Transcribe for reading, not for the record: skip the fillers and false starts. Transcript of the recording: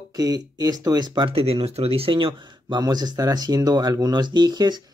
Que esto es parte de nuestro diseño. Vamos a estar haciendo algunos dijes.